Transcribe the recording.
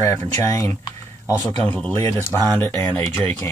And chain. Also comes with a lid that's behind it and a J-can.